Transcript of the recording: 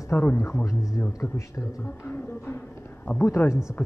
Сторонних можно сделать, как вы считаете? Как им удобно. А будет разница по